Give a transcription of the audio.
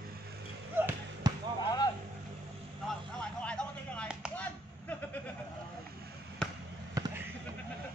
Rồi.